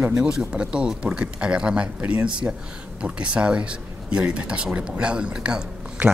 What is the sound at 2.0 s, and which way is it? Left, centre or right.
Speech, right.